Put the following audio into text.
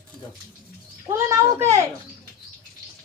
কোলে নাও ওকে।